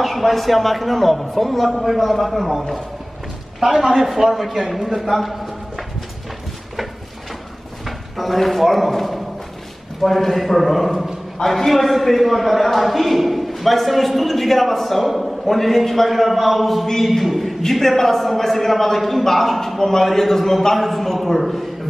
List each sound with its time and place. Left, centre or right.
0.0 s a man's voice: centre
3.6 s a man's voice: centre
7.8 s a man's voice: centre
16.8 s a man's voice: centre
17.2 s a man's voice: centre
17.6 s a man's voice: centre
21.4 s a man's voice: centre